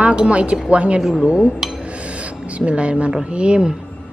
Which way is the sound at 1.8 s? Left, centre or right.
Right.